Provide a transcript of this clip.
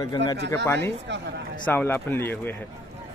गंगा जी का पानी सांवलापन लिए हुए है।